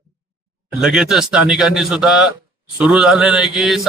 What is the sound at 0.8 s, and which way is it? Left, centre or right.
A man's voice, centre.